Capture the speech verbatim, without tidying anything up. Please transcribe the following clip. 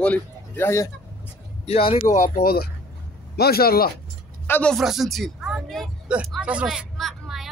Wali Yahya iyo aniga waa aabahooda. Maasha Allah, aad baa faraxsantihiin. Eh, saas.